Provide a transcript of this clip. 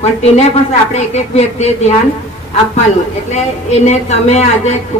પણ તેને પછી આપણે એક એક વ્યક્તિએ ધ્યાન આપવાનું. એટલે એને તમે આજે.